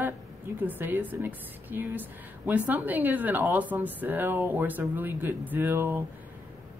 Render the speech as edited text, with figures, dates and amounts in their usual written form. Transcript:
You can say it's an excuse. When something is an awesome sale or it's a really good deal,